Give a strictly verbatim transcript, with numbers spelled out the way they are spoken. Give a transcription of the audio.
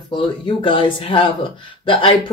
You guys have the high.